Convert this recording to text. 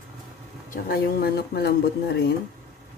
Tsaka yung manok malambot na rin.